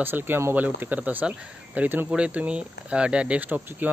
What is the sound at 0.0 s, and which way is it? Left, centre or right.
Speech, right.